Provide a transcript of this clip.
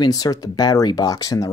Insert the battery box in the